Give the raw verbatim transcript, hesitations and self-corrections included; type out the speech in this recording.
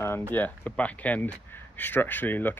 And yeah, the back end structurally looking